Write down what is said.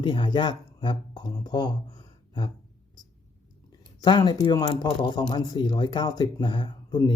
ที่หายากนะครับของหลวงพ่อนะครับ สร้างในปีประมาณพศ 2490 นะฮะรุ่นนี้